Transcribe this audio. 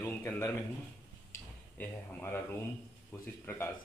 Room के अंदर में हूँ। ये है हमारा रूम कुछ इस प्रकार से।